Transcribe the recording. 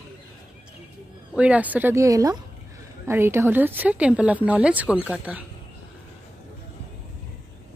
ওই রাস্তাটা দিয়ে এলাম, আর এইটা হলো হচ্ছে temple of knowledge Kolkata.